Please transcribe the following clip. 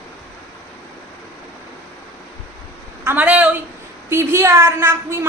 আমারে ওই পিভিআর না।